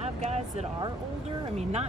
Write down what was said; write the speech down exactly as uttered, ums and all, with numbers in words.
Guys that are older. I mean, not